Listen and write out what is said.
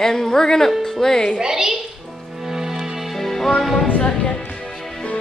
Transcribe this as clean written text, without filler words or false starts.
And we're gonna play. Ready? Hold on one second.